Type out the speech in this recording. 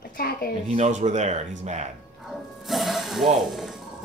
Attackers. And he knows we're there, and he's mad. Whoa.